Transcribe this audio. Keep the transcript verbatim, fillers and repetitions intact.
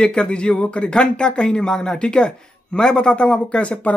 ये कर दीजिए वो कर, घंटा कहीं नहीं मांगना, ठीक है। मैं बताता हूँ आपको कैसे।